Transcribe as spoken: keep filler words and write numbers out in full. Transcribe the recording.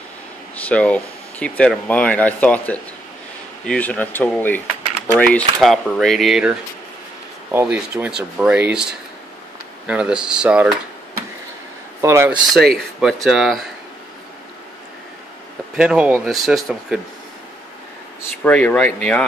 So keep that in mind. I thought that using a totally brazed copper radiator, all these joints are brazed, none of this is soldered. Thought I was safe, but uh, a pinhole in this system could spray you right in the eye.